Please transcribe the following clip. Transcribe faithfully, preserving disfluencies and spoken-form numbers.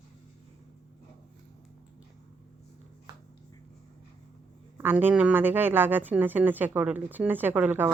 అన్నీ నెమ్మదిగా ఇలాగ చిన్న చిన్న చెకోడీలు చిన్న చెకోడీలు.